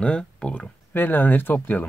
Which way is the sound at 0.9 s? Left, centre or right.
Left.